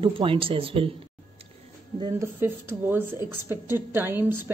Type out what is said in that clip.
Points as well. Then the fifth was expected time spent.